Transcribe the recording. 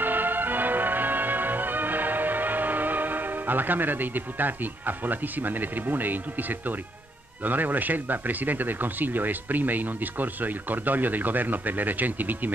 Alla Camera dei Deputati, affollatissima nelle tribune e in tutti i settori, l'onorevole Scelba, Presidente del Consiglio, esprime in un discorso il cordoglio del governo per le recenti vittime.